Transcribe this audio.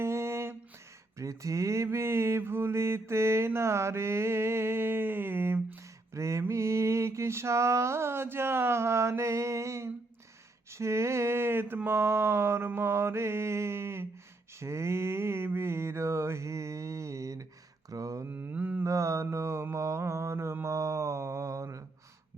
পৃথিবী ভুলিতে নারে প্রেমিক শাহজাহানে, শ্বেত মর্মরে সেই বিরহীর ক্রন্দন মর্মর।